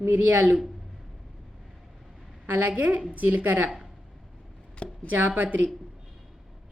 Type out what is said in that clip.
మిరియాలు, అలాగే జీలకర్ర, జాపత్రి.